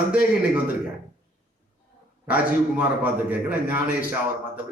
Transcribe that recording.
சந்தேகம் இன்னைக்கு வந்திருக்கேன். ராஜீவ் குமாரை பார்த்து கேட்கிறேன், ஞானேஷ் அவர் மற்றபடி.